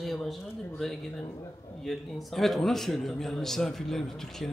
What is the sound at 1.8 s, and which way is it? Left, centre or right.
A man's voice, centre.